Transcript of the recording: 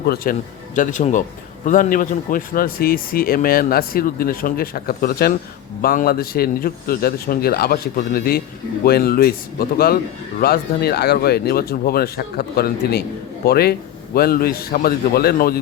করেছেন জাতিসংঘ। প্রধান নির্বাচন commissioner CEC MA Nasir উদ্দিনের সঙ্গে সাক্ষাৎ করেছেন বাংলাদেশে নিযুক্ত জাতিসংঘের আবাসিক প্রতিনিধি গোয়েন লুইস। গতকাল রাজধানীর আগারগাঁওয়ে নির্বাচন ভবনে সাক্ষাৎ করেন তিনি। পরে গোয়েন লুইস সাংবাদিকদের বলেন,